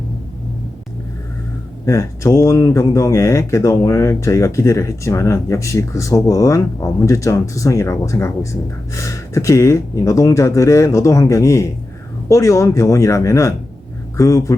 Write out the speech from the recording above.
네, 좋은 병동의 개동을 저희가 기대를 했지만은 역시 그 속은 문제점 투성이라고 생각하고 있습니다. 특히 이 노동자들의 노동 환경이 어려운 병원이라면은 그